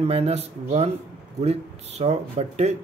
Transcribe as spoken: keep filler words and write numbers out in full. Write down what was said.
Minus one गुणित सौ बट्टे।